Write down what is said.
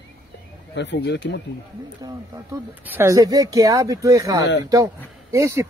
Faz fogueira, queima tudo. Então, tá tudo. Você vê que é hábito errado. É. Então, esse